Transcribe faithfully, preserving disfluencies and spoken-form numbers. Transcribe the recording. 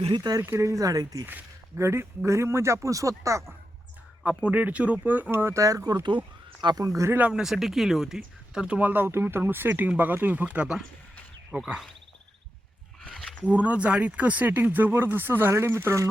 घरी तयार केलेली झाडं आहे ती. घरी घरी म्हणजे आपण स्वतः आपण रेडची रोपं अं, तयार करतो, आपण घरी लावण्यासाठी केली होती. तर तुम्हाला दाखवतो मित्रांनो, सेटिंग बघा तुम्ही फक्त आता. हो का, पूर्ण झाड इतकं सेटिंग जबरदस्त झालेलं आहे मित्रांनो.